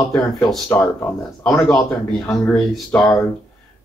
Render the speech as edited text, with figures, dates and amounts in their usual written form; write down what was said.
Out there and feel starved on this. I want to go out there and be hungry, starved.